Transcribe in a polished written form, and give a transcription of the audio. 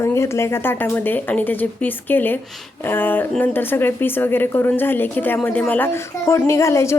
घेतलं एका ताटामध्ये आणि त्याचे पीस केले. नंतर सगळे पीस वगैरे करून झाले की त्यामध्ये मला फोडणी घालायची.